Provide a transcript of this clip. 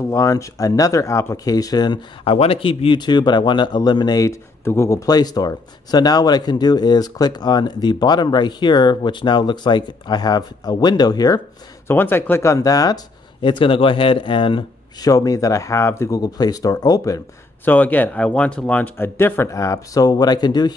Launch another application. I want to keep YouTube, but I want to eliminate the Google Play Store. So now what I can do is click on the bottom right here, which now looks like I have a window here. So once I click on that, it's going to go ahead and show me that I have the Google Play Store open. So again, I want to launch a different app. So what I can do